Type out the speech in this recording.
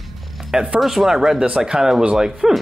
At first when I read this, I kind of was like,